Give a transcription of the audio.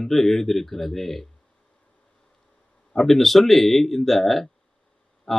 என்று எழுதியிருக்கிறதே அப்படின்னு சொல்லி இந்த